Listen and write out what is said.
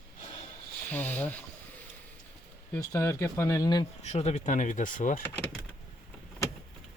Sonra gösterge panelinin şurada bir tane vidası var.